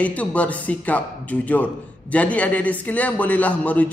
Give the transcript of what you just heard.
Iaitu bersikap jujur. Jadi adik-adik sekalian bolehlah merujuk.